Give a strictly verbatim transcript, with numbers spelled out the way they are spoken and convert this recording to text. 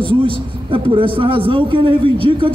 Jesus. É por esta razão que ele reivindica.